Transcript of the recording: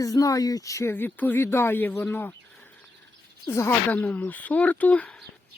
Знаю, чи відповідає вона згаданому сорту.